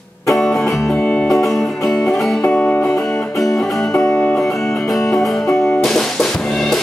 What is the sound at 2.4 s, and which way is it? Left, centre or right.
Music, centre.